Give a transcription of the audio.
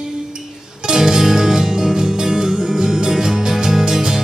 (no speech)